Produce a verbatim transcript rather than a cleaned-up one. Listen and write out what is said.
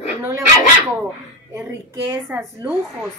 No le ofrezco eh, riquezas, lujos.